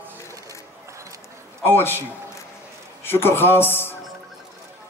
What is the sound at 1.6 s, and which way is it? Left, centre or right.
A man's voice, left.